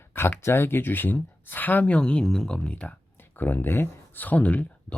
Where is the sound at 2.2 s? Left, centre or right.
Centre.